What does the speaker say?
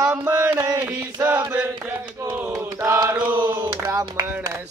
ब्राह्मण ही सब जग को तारो। ब्राह्मण।